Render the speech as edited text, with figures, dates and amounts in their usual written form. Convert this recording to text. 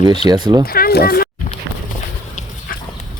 বেশি আসলো।